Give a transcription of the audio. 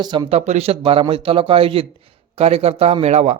समता परिषद बारामती तालुका आयोजित कार्यकर्ता मेळावा.